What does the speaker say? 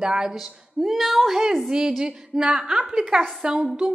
Não reside na aplicação do